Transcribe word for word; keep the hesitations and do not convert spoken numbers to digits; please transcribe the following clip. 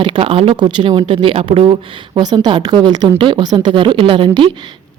హారిక హాల్లో కూర్చుని ఉంటుంది. అప్పుడు వసంత అటుగా వెళ్తుంటే, వసంత గారు ఇలా రండి.